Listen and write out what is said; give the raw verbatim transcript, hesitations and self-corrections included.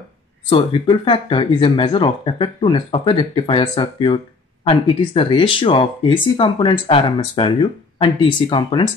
So ripple factor is a measure of effectiveness of a rectifier circuit, and it is the ratio of A C components R M S value and D C components.